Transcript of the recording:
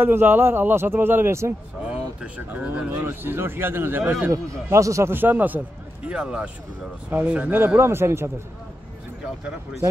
Geldiniz ağalar. Allah satı pazarı versin. Sağ ol, teşekkür ederim. Siz de hoş geldiniz efendim. Nasıl satışlar nasıl? İyi, Allah'a şükürler olsun. Yani nere bura mı senin çadır? Bizimki alt taraf burası.